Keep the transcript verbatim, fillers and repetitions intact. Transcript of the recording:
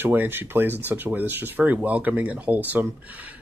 A way, and she plays in such a way that's just very welcoming and wholesome.